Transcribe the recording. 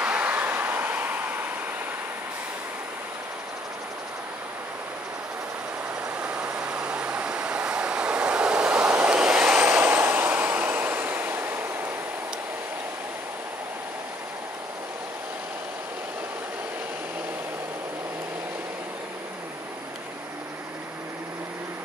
(no speech)